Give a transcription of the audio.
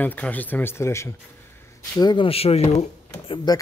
Car system installation. So we're going to show you back.